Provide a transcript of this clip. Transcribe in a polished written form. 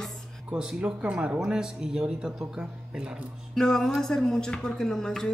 Cocí los camarones y ya ahorita toca pelarlos. No vamos a hacer muchos porque nomás yo.